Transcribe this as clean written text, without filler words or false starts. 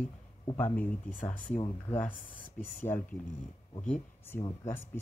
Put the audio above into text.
Ou pa merite sa. Se yon gras espesyal ke li ye. Ok? Se yon gras.